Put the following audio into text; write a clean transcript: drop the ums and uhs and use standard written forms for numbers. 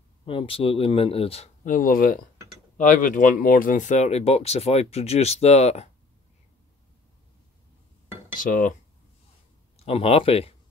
Absolutely minted. I love it. I would want more than 30 bucks if I produced that. So, I'm happy.